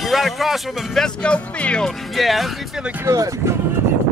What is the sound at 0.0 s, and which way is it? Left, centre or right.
Speech, centre.